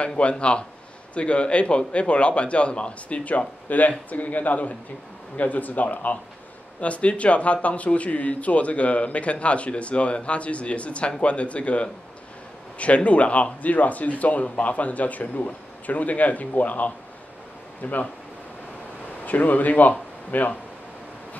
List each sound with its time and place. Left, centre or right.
0.0 s a man's voice: left
19.2 s speech: left